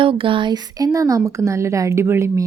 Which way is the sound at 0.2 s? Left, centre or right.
Right.